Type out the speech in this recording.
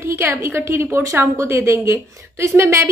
ठीक है, अब इकट्ठी रिपोर्ट शाम को दे देंगे। तो इसमें मैं भी।